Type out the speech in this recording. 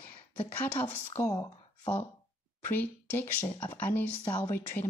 The cutoff score for prediction of energy salvage treatment.